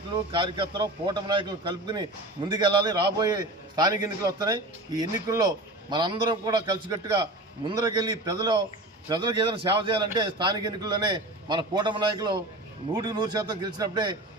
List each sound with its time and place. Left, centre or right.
0.3 s a man's voice: centre